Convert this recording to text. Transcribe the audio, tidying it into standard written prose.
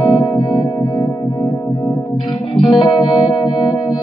(no speech)